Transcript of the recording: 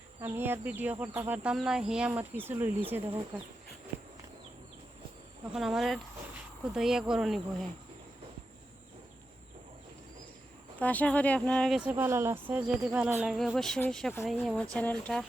আমি আর ভিডিও করতে পারতাম না, হে আমার পিছু লই লিছে দেখো। এখন আমার কুদাইয়া গরম নিব হে। তো আশা করি আপনার কাছে ভালো লাগছে। যদি ভালো লাগে অবশ্যই সবাই আমার চ্যানেলটা।